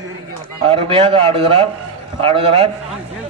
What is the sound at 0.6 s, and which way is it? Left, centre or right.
A man's voice, centre.